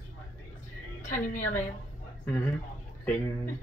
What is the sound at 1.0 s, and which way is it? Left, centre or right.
Speech, left.